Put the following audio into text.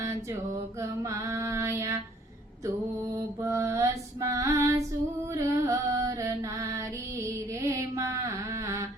જોગ માયા, તું ભસ્માસુર હરનારી રે મા.